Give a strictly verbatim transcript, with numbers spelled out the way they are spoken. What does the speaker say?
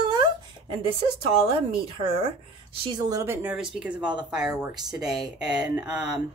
And this is Tala. Meet her. She's a little bit nervous because of all the fireworks today. And um,